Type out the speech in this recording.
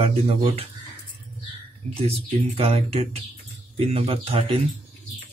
Arduino board. This pin connected pin number 13.